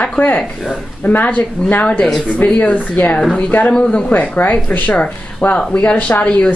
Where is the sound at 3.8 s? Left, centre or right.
Left.